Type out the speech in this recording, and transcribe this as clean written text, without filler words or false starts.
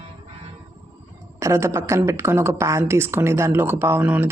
తర్వాత పక్కన పెట్టుకొని ఒక ప్యాన్ తీసుకొని దాంట్లో ఒక పావు నూనె.